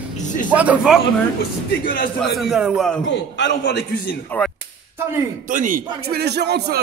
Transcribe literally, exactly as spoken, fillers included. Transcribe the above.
J'ai What the fuck, man? Aussi dégueulasse de ma vie. Bon, allons voir les cuisines. Tony, Tony, tu es le gérant de ce.